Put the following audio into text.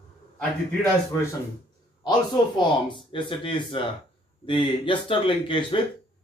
At the 3 dash position also forms, yes, it is the ester linkage with